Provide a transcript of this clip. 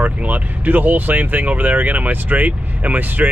Parking lot. Do the whole same thing over there again. Am I straight? Am I straight?